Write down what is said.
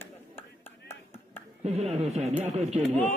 इजलाल हुसैन याकूब के लिए।